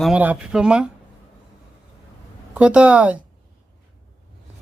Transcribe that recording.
আমার আফিফা মা কোথায়?